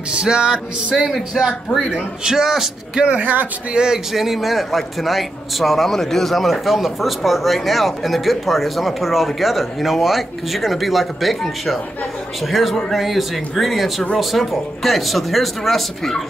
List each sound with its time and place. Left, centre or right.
0.1 s music: right
0.9 s a man's voice: centre
3.1 s a man's voice: right
3.7 s music: centre
4.1 s a man's voice: centre